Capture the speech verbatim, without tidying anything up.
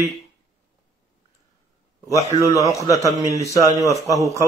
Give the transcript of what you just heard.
واحلل عقدة من لساني يفقهوا قولي.